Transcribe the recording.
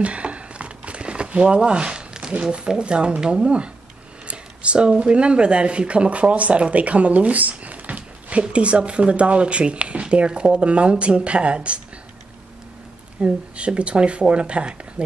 Voila, they will fall down no more. So remember that if you come across that or they come loose, pick these up from the Dollar Tree. They are called the mounting pads. And should be 24 in a pack.